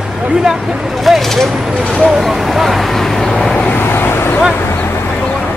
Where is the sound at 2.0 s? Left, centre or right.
Centre.